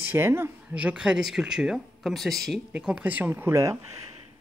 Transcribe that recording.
Je crée des sculptures comme ceci, des compressions de couleurs.